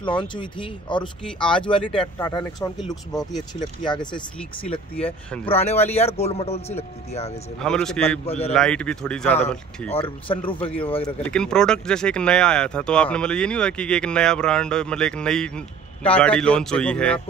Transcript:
Launch हुई थी और उसकी आज वाली टाटा नेक्सॉन की लुक्स बहुत ही अच्छी लगती है, आगे से स्लीक सी लगती है। पुराने वाली यार गोल मटोल सी लगती थी आगे से। हाँ, मतलब उसकी लाइट भी थोड़ी ज्यादा ठीक और सनरूफ वगैरह। लेकिन प्रोडक्ट जैसे एक नया आया था तो आपने मतलब ये नहीं हुआ कि एक नया ब्रांड मतलब एक नई गाड़ी लॉन्च हुई है?